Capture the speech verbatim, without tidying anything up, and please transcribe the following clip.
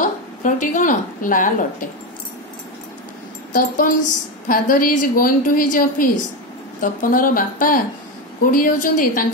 ଫ୍ରକ୍ଟି କ'ଣ ଲାଲ ଅଟେ। Tapan father is going to his office. ତପନର ବାପା କୋଉଠି ଯାଉଛନ୍ତି? ତାଙ୍କ।